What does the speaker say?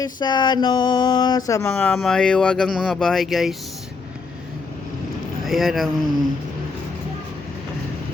Sa ano, sa mga mahiwagang mga bahay, guys. Ayan ang.